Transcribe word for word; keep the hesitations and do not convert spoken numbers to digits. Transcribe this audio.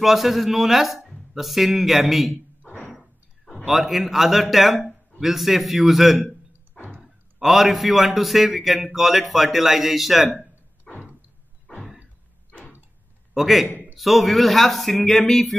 Process is known as the syngamy, or in other term we'll say fusion, or if you want to say, we can call it fertilization. Okay, so we will have syngamy.